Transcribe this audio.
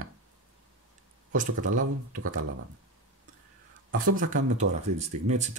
Όσοι το καταλάβουν, το καταλάβανε. Αυτό που θα κάνουμε τώρα αυτή τη στιγμή, έτσι.